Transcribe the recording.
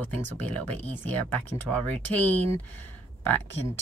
Things will be a little bit easier, back into our routine, back into